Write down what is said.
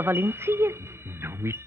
Valentia. Não me